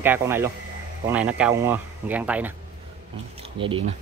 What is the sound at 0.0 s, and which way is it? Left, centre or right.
Speech, centre.